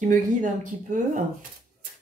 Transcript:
Qui me guide un petit peu.